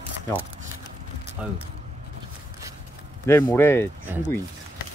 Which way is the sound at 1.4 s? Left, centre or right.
Centre.